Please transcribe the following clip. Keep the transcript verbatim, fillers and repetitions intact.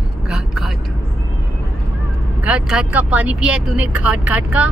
घाट घाट घाट घाट का पानी पिया है तूने, घाट घाट का।